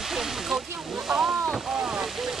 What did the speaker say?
口天吴哦。